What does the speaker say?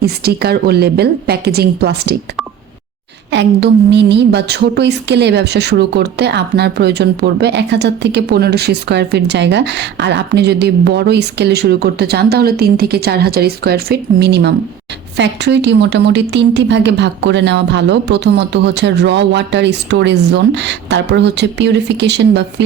Sticker ও label, packaging plastic. একদম mini বা ছোট স্কেলে ব্যবসা শুরু করতে আপনার প্রয়োজন পড়বে 1000 থেকে 1500 স্কোয়ার ফিট জায়গা। আর আপনি যদি বড় স্কেলে শুরু করতে চান, তাহলে 3 থেকে 4000 square feet minimum. ফ্যাক্টরিটি মোটামুটি তিনটি ভাগে ভাগ করে নেওয়া ভালো। প্রথমত হচ্ছে র water storage zone, তারপর হচ্ছে পিউরিফিকেশন বা।